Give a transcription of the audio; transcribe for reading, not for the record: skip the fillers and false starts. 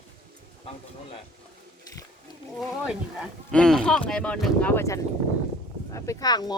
ฟังตรงนู้นแหละ โอ้ยนี่นะ ห้องไอ้หมอหนึ่งเอาว่าฉันไปข้างหมอ